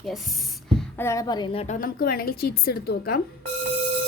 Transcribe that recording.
Yes, അതാണ് പറയുന്നത് കേട്ടോ. നമുക്ക് വേണമെങ്കിൽ ചീറ്റ്സ് എടുത്ത് നോക്കാം.